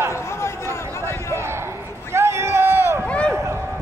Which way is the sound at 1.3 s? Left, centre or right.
Right.